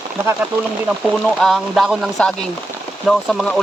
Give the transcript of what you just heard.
Nakakatulong din ang puno, ang dahon ng saging, no, sa mga.